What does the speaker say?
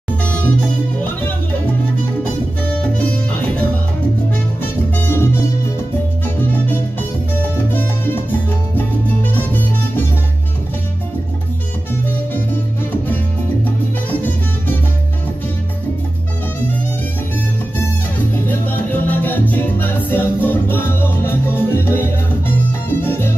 En el barrio La Cachimba se ha formado la corredera. En el